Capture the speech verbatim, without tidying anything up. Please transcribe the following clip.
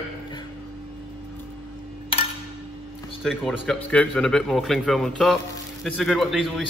It's two quarter cup scoops and a bit more cling film on top. This is a good one. These all these.